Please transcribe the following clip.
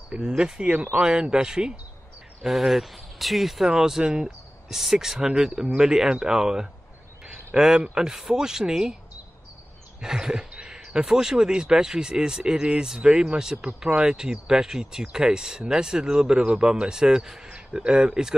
Lithium ion battery, 2600 milliamp hour. Unfortunately with these batteries is it is very much a proprietary battery to Case, and that's a little bit of a bummer. So it's got